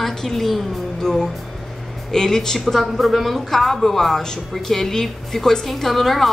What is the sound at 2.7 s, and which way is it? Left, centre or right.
A woman's voice, centre.